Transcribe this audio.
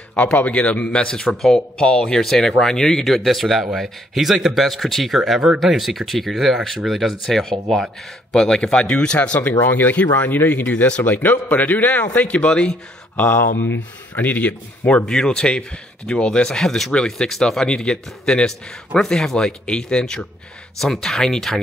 I'll probably get a message from Paul here saying, like, Ryan, you know, you can do it this or that way. He's like the best critiquer ever. Not even say critiquer. It actually really doesn't say a whole lot. But like if I do have something wrong, he's like, hey, Ryan, you know, you can do this. I'm like, nope, but I do now. Thank you, buddy. I need to get more butyl tape to do all this. I have this really thick stuff. I need to get the thinnest. I wonder if they have like 1/8 inch or some tiny, tiny